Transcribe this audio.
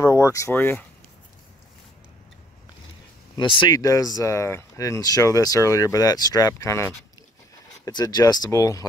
Whatever works for you. And the seat does, I didn't show this earlier, but that strap kind of, it's adjustable.